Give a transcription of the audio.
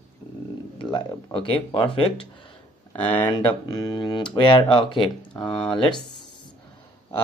Okay, perfect. And we are okay. Let's.